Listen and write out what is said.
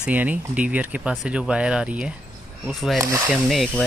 यानी DVR के पास से जो वायर आ रही है उस वायर में से हमने एक वायर।